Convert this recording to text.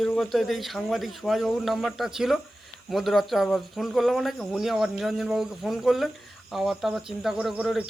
করতে এই সাংবাদিক সুভাষবাবুর নাম্বারটা ছিল মধ্যরাত্রে, আবার ফোন করলাম ওনাকে, উনি আবার নিরঞ্জনবাবুকে ফোন করলেন। আবার তারপর চিন্তা করে করে।